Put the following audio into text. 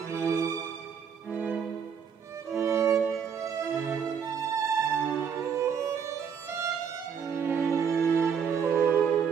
(no speech)